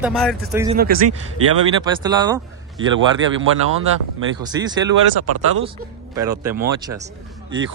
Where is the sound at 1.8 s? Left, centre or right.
Centre.